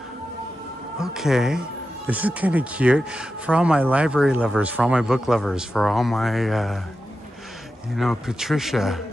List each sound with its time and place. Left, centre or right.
0.9 s speech: centre
7.9 s speech: centre